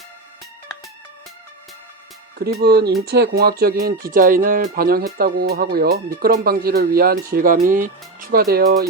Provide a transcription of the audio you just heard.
그립은 인체공학적인 디자인을 반영했다고 하고요. 미끄럼 방지를 위한 질감이 추가되어